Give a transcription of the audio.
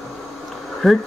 Hey.